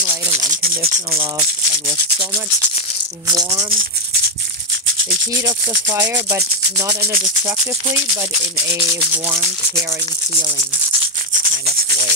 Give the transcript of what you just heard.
Light and unconditional love, and with so much warmth, the heat of the fire, but not in a destructive way, but in a warm, caring, healing kind of way.